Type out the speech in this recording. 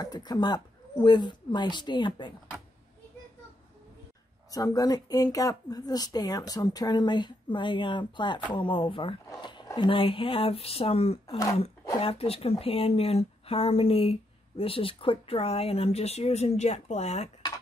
To come up with my stamping. So I'm going to ink up the stamp. So I'm turning my platform over. And I have some Crafter's Companion Harmony. This is quick dry, and I'm just using jet black.